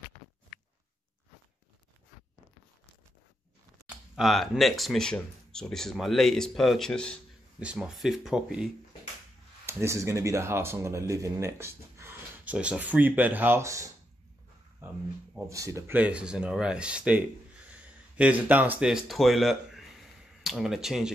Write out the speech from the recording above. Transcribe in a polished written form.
Alright, next mission. So this is my latest purchase. This is my fifth property. This is going to be the house I'm going to live in next. So it's a 3-bed house. Obviously the place is in the right state. Here's a downstairs toilet. I'm going to change it.